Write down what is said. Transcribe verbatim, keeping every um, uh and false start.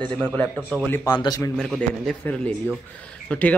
दे दे मेरे को लैपटॉप, तो बोली पाँच दस मिनट मेरे को देने दे फिर ले लियो। तो ठीक है।